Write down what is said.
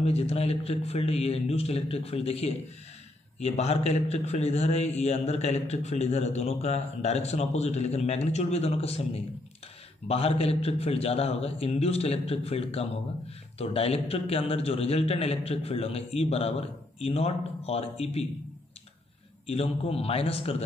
में जितना electric field, ये induced electric field, देखिए ये बाहर का इलेक्ट्रिक फील्ड इधर है, ये अंदर का इलेक्ट्रिक फील्ड इधर है, दोनों का डायरेक्शन अपोजिट है, लेकिन मैग्नीट्यूड भी दोनों का सेम नहीं है। बाहर का इलेक्ट्रिक फील्ड ज़्यादा होगा, induced electric field कम होगा। तो डाइलेक्ट्रिक के अंदर जो resultant electric field होंगे ई बराबर ई नॉट और ई पी, इन लोगों को माइनस कर।